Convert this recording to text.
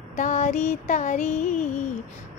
તારી તારી.